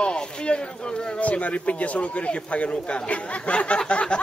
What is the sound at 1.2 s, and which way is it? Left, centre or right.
Speech, left.